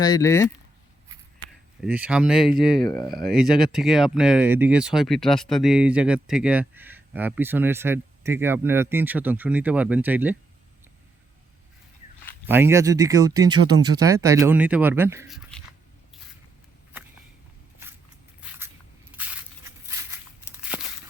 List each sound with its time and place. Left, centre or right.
0.0 s speech: centre
1.8 s speech: centre
3.2 s speech: right
3.4 s speech: centre
12.5 s speech: centre
19.1 s a sound: centre